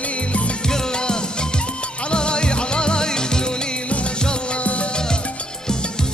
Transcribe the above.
نفكر على رأي على رأي خلوني نهجر.